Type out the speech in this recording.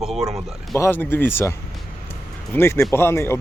Поговоримо далі. Багажник, дивіться, в них непоганий.